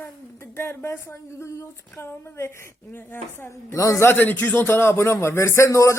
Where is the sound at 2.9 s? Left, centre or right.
Left.